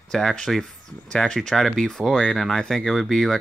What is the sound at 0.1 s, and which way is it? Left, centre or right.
Speech, centre.